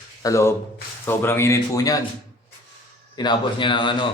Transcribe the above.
Sa loob. Sobrang init po niyan. Tinapos niya ng ano,